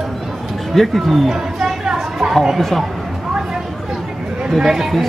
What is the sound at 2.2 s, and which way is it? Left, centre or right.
Speech, right.